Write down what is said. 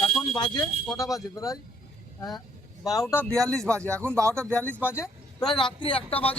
এখন বাজে কটা বাজে? প্রায় 12টা 42 বাজে। এখন 12টা 42 বাজে, প্রায় রাত্রি 1টা বাজে।